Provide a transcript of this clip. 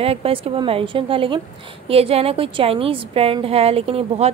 एक बार इसके ऊपर मेंशन था, लेकिन ये जो है ना कोई चाइनीज़ ब्रांड है, लेकिन ये बहुत।